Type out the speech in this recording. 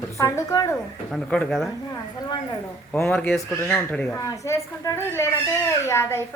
పండుకోడు. పండుకోడు కదా? అసలు పండడు. హోంవర్క్ చేసుకుంటూనే ఉంటాడు ఇక. చేసుకుంటాడు, లేదంటే అది.